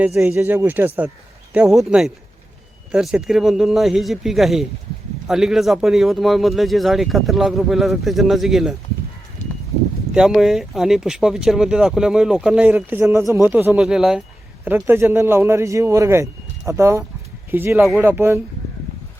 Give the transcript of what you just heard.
ह्याच्या ज्या गोष्टी असतात त्या होत नाहीत. तर शेतकरी बंधूंना हे जे पीक आहे, अलीकडेच आपण यवतमाळमधलं जे झाड 71 लाख रुपयाला रक्तचंदनाचं गेलं, त्यामुळे आणि पुष्पा पिक्चरमध्ये दाखवल्यामुळे लोकांनाही रक्तचंदनाचं महत्त्व समजलेलं आहे. रक्तचंदन लावणारी जी वर्ग आहेत, आता ही जी लागवड आपण.